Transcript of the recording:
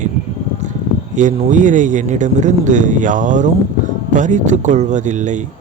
என் உயிரை என்னிடமிருந்து யாரும் பறித்து கொள்வதில்லை.